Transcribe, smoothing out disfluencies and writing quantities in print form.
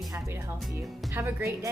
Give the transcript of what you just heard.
Be happy to help you. Have a great day.